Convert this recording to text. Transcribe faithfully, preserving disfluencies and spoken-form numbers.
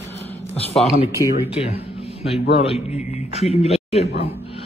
That's five hundred K right there. Like, bro, like, you, you treating me like shit, bro.